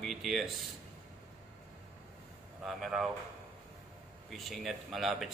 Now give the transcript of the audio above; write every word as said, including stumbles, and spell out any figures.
B T S. Marami raw fishing net malapit.